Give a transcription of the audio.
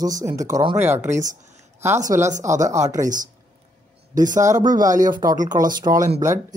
In the coronary arteries as well as other arteries. Desirable value of total cholesterol in blood